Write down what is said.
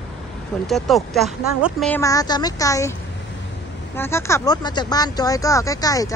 ฝนจะตกจ้ะนั่งรถเมล์มาจะไม่ไกล นะถ้าขับรถมาจากบ้านจอยก็ใกล้ๆจ้ะ